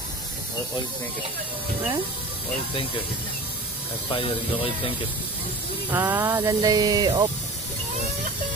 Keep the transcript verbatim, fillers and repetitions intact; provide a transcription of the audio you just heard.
Oil, oil tanker. Eh? Oil tanker. A fire in the oil tanker. Ah, then they off.